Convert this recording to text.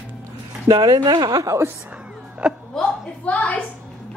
Not in the house. Well, it flies.